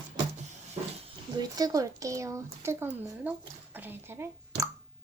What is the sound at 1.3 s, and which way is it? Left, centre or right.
Speech, centre.